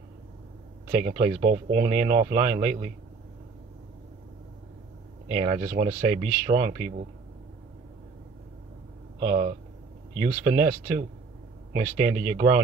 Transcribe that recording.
Taking place both on and offline lately. And I just want to say, be strong, people. Use finesse too when standing your ground.